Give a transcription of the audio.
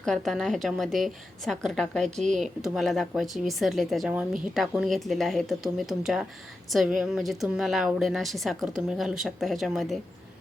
करताना ह्याच्यामध्ये साखर टाकायची तुम्हाला दाखवायची विसरले, त्याच्यामुळे मी ही टाकून घेतलेलं आहे. तर तुम्ही तुमच्या चवी म्हणजे तुम्हाला आवडेल अशी साखर तुम्ही घालू शकता ह्याच्यामध्ये.